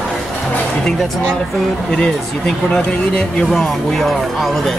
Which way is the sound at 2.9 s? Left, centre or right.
Centre.